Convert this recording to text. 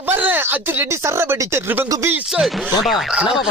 வர்றேன் அது ரெடி சரவடி தெருவெங்கு வீச. ஏன்பா, என்னப்பா?